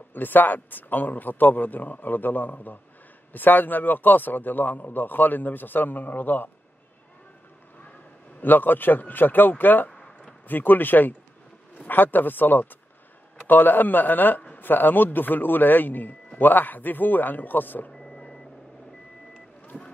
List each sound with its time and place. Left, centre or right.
0.1 s a man's voice: left
8.4 s a man's voice: left
9.8 s a sound: centre
10.5 s a man's voice: left
17.9 s reversing beeps: centre
19.7 s rowboat: centre